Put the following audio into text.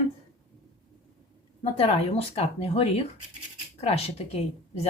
Натираю мускатний горіх, краще такий взяти.